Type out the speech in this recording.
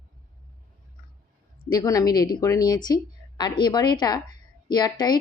দেখুন, আমি রেডি করে নিয়েছি। আর এবারে এটা এয়ারটাইট।